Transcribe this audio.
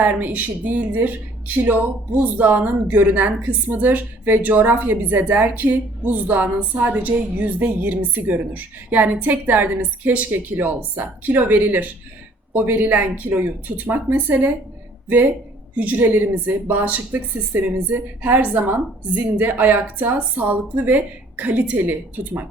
Verme işi değildir. Kilo buzdağının görünen kısmıdır ve coğrafya bize der ki buzdağının sadece %20'si görünür. Yani tek derdimiz keşke kilo olsa. Kilo verilir. O verilen kiloyu tutmak mesele ve hücrelerimizi, bağışıklık sistemimizi her zaman zinde, ayakta, sağlıklı ve kaliteli tutmak.